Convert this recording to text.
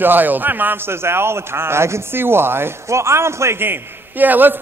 Child. My mom says that all the time. I can see why. Well, I want to play a game. Yeah, let's